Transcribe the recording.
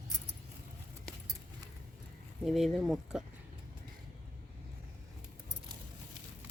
ఇదేదో మొక్క.